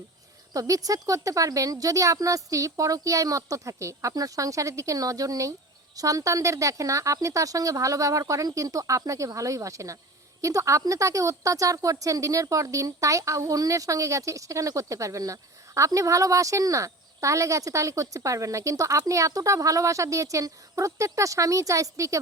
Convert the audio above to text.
তো বিচ্ছেদ করতে পারবেন যদি আপনার স্ত্রী পরকীয়ায় মত্ত থাকে, আপনার সংসারের দিকে নজর নেই, সন্তানদের দেখে না, আপনি তার সঙ্গে ভালো ব্যবহার করেন কিন্তু আপনাকে ভালোই বাসে না, কিন্তু আপনি তাকে অত্যাচার করছেন দিনের পর দিন, তাই অন্যের সঙ্গে গেছে, সেখানে করতে পারবেন না। আপনি ভালোবাসেন না তাহলে গেছে, তাহলে করতে পারবেন না। কিন্তু আপনি এতটা ভালোবাসা দিয়েছেন, প্রত্যেকটা স্বামী চায় স্ত্রীকে।